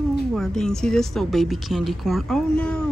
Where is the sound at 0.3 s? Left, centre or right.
Centre.